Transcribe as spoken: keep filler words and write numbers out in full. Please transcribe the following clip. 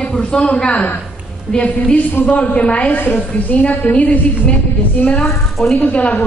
Και κρουστών οργάνων. Διευθυντής σπουδών και μαέστρος της είναι από την ίδρυσή της μέχρι και σήμερα ο Νίκος Γιανναβούλης.